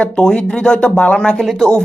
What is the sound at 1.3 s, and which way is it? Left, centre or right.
Speech, centre.